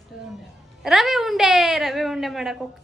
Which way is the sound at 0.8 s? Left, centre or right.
Centre.